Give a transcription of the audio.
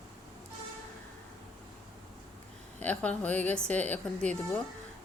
এখন হয়ে গেছে, এখন দিয়ে দেবো।